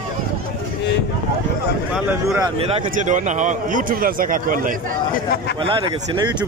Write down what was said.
Malam Lura, me za ka ce da wannan hawan? YouTube zan saka ka wallahi. Wallahi da gaske na YouTube.